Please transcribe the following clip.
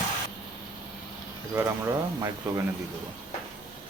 এবার আমরা মাইক্রোওভেনে দিয়ে দেবো।